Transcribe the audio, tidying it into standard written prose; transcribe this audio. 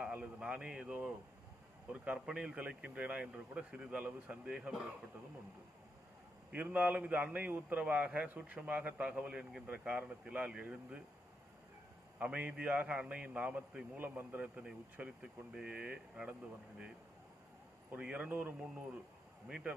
அல்லது நானே ஏதோ ஒரு கற்பனையில் திளைக்கின்றேனா என்று கூட சிறிதளவு சந்தேகம் ஏற்பட்டதும் உண்டு. இருந்தாலும் இது அன்னை உத்தரவாக சூட்சமாக தகவல் என்கின்ற காரணத்தினால் எழுந்து அமைதியாக அன்னையின் நாமத்தை மூல மந்திரத்தினை உச்சரித்து கொண்டே நடந்து வந்தேன். ஒரு 200-300 மீட்டர்.